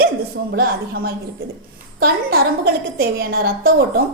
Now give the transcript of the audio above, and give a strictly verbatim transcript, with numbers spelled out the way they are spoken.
இந்த சோம்புல அதிகமாக இருக்குது. கண் நரம்புகளுக்கு தேவையான ரத்த ஓட்டம்.